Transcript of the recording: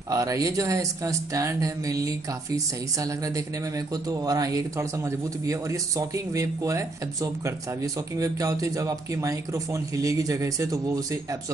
और ये जो है इसका स्टैंड है मेनली काफ़ी सही सा लग रहा है देखने में मेरे को तो। और हाँ, ये थोड़ा सा मजबूत भी है और ये शॉकिंग वेव को है एब्जॉर्ब करता है। ये शॉकिंग वेव क्या होती है, जब आपकी माइक्रोफोन हिलेगी जगह से तो वो उसे एब्जॉर्ब।